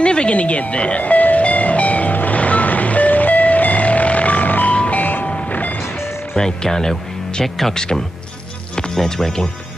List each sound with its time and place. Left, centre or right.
0.0 s music: left
4.9 s vehicle: left
5.2 s train: left
5.5 s music: left
6.3 s speech: centre
7.7 s speech: centre